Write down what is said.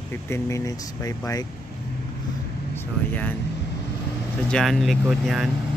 15 minutes by bike. So ayan. So dyan, likod niyan.